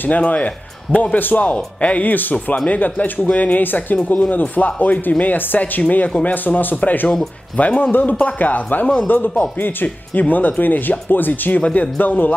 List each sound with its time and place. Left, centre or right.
0.2 s speech: left
2.5 s speech: left
2.8 s speech: left
11.6 s speech: left
12.0 s speech: left